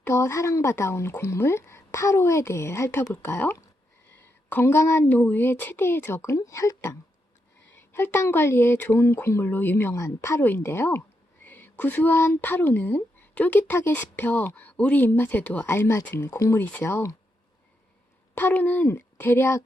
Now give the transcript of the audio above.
더 사랑받아온 곡물 파로에 대해 살펴볼까요? 건강한 노후의 최대의 적은 혈당. 혈당 관리에 좋은 곡물로 유명한 파로인데요. 구수한 파로는 쫄깃하게 씹혀 우리 입맛에도 알맞은 곡물이죠. 파로는 대략